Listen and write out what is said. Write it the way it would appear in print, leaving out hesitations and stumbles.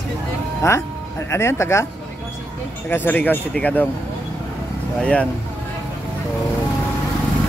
Ha? Ano yan, taga? Taga Surigao City ka dong. So, ayan. So,